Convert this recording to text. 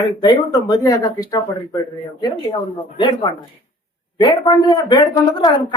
ದಯವಿಟ್ಟು ಮದುವೆ ಆಗಕ್ಕೆ ಇಷ್ಟಪಡ್ರಿ ಬೇಡ್ರಿ ಅಂತ ಹೇಳಿ ಅವನು ಬೇಡ್ಕೊಂಡ. ಬೇಡ್ಕೊಂಡಿದ್ರೆ ಅದನ್ನ.